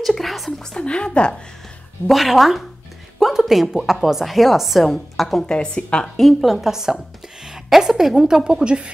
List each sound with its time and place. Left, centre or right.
0.0 s a sound: centre
0.5 s speech: centre
2.0 s a woman's voice: centre
5.4 s a woman's voice: centre
6.1 s a woman's voice: centre